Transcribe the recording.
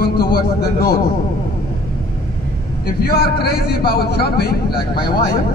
Towards the north. If you are crazy about shopping, like my wife,